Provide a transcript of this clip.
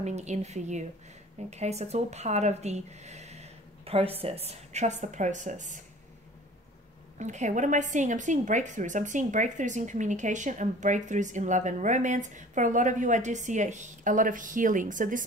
In for you. Okay, so it's all part of the process. Trust the process. Okay, what am I seeing? I'm seeing breakthroughs. I'm seeing breakthroughs in communication and breakthroughs in love and romance. For a lot of you, I do see a lot of healing. So this